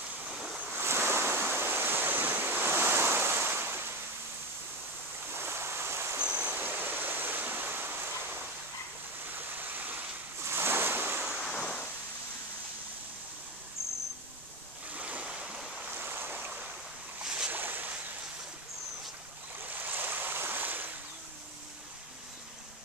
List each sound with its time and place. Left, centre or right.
0.7 s waves: right
5.3 s ocean: right
6.1 s stream: right
6.4 s stream: right
10.4 s waves: right
11.5 s a sound: left
15.0 s waves: right
15.3 s stream: centre
16.0 s stream: right
16.3 s waves: right
17.2 s boat: centre
17.5 s boat: right
19.6 s stream: right